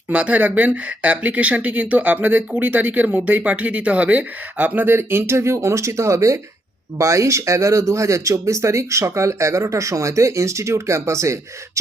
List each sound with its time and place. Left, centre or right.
0.1 s speech: right